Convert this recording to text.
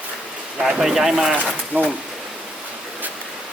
ย้ายไปย้ายมานู่น